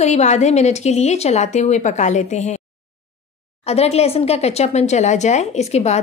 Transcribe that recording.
करीब आधे मिनट के लिए चलाते हुए पका लेते हैं। अदरक लहसुन का कच्चापन चला जाए, इसके बाद।